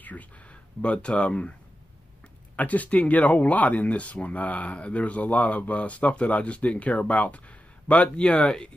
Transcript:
But I just didn't get a whole lot in this one. There's a lot of stuff that I just didn't care about. But yeah,